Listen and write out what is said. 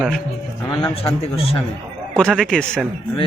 আমার নাম শান্তি গোস্বামী। কোথা থেকে এসেছেন? আমি।